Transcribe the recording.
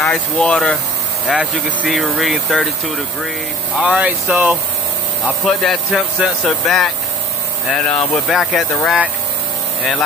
Ice water. As you can see, we're reading 32 degrees. All right, so I put that temp sensor back, and we're back at the rack. And